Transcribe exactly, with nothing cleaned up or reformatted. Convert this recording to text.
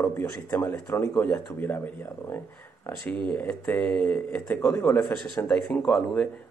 Propio sistema electrónico ya estuviera averiado, ¿eh? Así, este, este código, el F sesenta y cinco, alude.